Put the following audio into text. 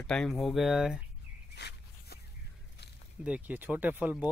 Time हो गया है। देखिए छोटे फल बहुत।